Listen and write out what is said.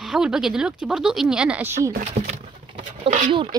هحاول بقى دلوقتي برضو اني أنا اشيل الطيور.